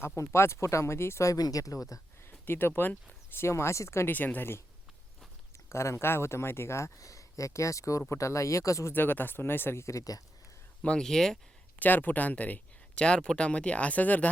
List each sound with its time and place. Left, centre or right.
0.2 s speech: left
2.5 s speech: left
3.4 s speech: left
4.1 s speech: left
5.6 s speech: left
8.9 s speech: left
10.8 s speech: centre
11.8 s speech: left